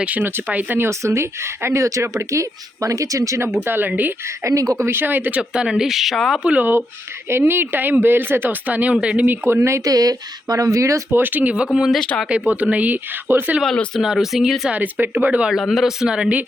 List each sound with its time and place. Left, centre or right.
0.0 s speech: centre
0.9 s speech: right
4.7 s speech: right
5.4 s speech: centre
6.4 s speech: centre
9.2 s speech: right
9.8 s speech: right
11.1 s speech: right
11.7 s speech: centre
12.3 s speech: centre
14.0 s speech: centre
14.7 s speech: centre
15.4 s speech: centre